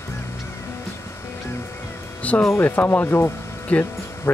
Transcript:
So if I want to go get